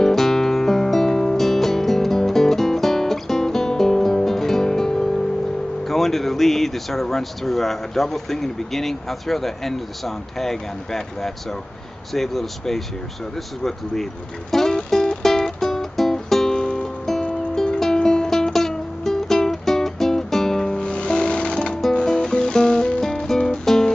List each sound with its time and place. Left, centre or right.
0.0 s music: centre
5.9 s speech: centre
14.5 s music: centre
20.8 s music: left